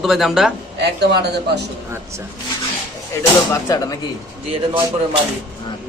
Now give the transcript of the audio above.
ভাই দামটা? একদম 8500। আচ্ছা, এটা হলো বাচ্চাটা নাকি? জি, এটা 9 পরের মালিক। আচ্ছা।